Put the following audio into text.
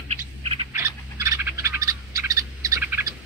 (no speech)